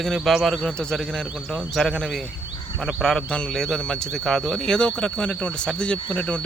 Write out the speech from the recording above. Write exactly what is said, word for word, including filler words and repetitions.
బాబా అనుగ్రహంతో జరిగినాయి అనుకుంటాం, జరగనివి మన ప్రారంధంలో లేదు, అది మంచిది కాదు అని ఏదో ఒక రకమైనటువంటి సర్ది చెప్పుకునేటువంటి.